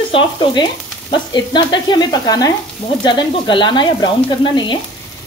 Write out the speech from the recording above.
Soft हो गए, बस इतना तक ही हमें पकाना है, बहुत ज़्यादा इनको गलाना या ब्राउन करना नहीं है।